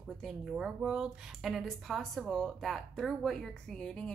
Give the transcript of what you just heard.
Within your world. And it is possible that through what you're creating